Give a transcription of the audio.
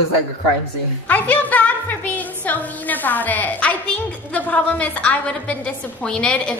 It's like a crime scene. I feel bad for being so mean about it. I think the problem is I would have been disappointed if